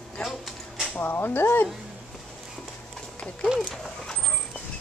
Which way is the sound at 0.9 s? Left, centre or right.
Left.